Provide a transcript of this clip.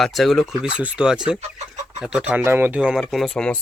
বাচ্চাগুলো খুবই সুস্থ আছে, এত ঠান্ডার মধ্যেও আমার কোনো সমস্যা।